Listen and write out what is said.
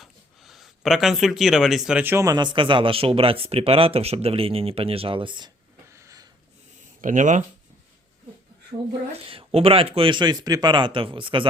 Проконсультировались с врачом, она сказала, что убрать с препаратов, чтобы давление не понижалось. Поняла? Що брати? Убрать кое-что из препаратов, сказала.